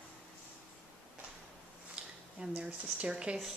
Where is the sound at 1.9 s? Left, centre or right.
Right.